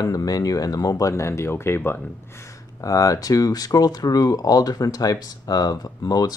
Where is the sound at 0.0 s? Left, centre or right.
Left.